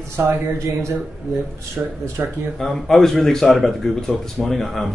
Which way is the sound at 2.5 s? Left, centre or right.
Centre.